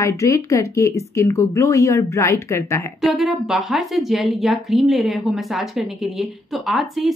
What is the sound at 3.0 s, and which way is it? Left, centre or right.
A woman's voice, centre.